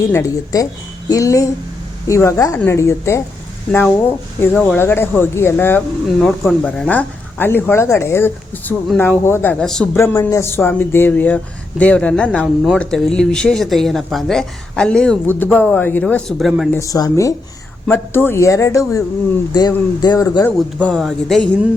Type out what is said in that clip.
ನಡೆಯುತ್ತೆ. ಇಲ್ಲಿ ಇವಾಗ ನಡೆಯುತ್ತೆ. ನಾವು ಈಗ ಒಳಗಡೆ ಹೋಗಿ ಎಲ್ಲ ನೋಡ್ಕೊಂಡು ಬರೋಣ. ಅಲ್ಲಿ ಒಳಗಡೆ ನಾವು ಹೋದಾಗ ಸುಬ್ರಹ್ಮಣ್ಯ ಸ್ವಾಮಿ ದೇವರನ್ನು ನಾವು ನೋಡ್ತೇವೆ. ಇಲ್ಲಿ ವಿಶೇಷತೆ ಏನಪ್ಪ ಅಂದರೆ, ಅಲ್ಲಿ ಉದ್ಭವವಾಗಿರುವ ಸುಬ್ರಹ್ಮಣ್ಯ ಸ್ವಾಮಿ ಮತ್ತು ಎರಡು ದೇವರುಗಳು ಉದ್ಭವವಾಗಿದೆ.